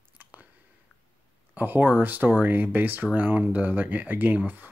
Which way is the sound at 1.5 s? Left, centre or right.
Right.